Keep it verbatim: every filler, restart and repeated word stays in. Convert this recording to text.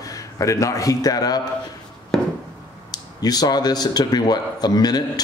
I did not heat that up. You saw this, it took me, what, a minute?